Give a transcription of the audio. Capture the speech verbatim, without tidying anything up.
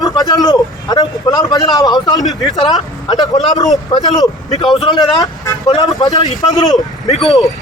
ప్రజలను అంటే కొల్లాపూర్ ప్రజల అవసరాలు మీరు తీర్చరా? అంటే కొల్లాపూర్ ప్రజలు మీకు అవసరం లేదా? కొల్లాపూర్ ప్రజల ఇబ్బందులు మీకు.